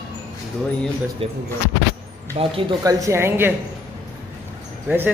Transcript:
दो ही हैं बस, देखो क्या। बाकी तो कल से आएंगे वैसे।